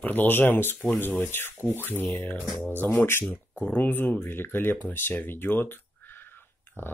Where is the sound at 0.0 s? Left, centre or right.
Left.